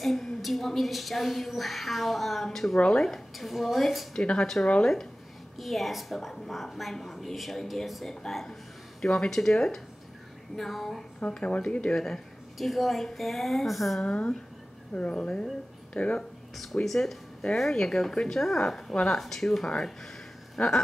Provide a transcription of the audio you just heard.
And do you want me to show you how to roll it? To roll it? Do you know how to roll it? Yes, but my mom usually does it, but... Do you want me to do it? No. Okay, what do you do it then? Do you go like this? Uh-huh. Roll it. There you go. Squeeze it. There you go. Good job. Well, not too hard.